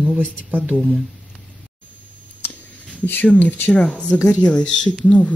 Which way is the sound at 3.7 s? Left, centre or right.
Left.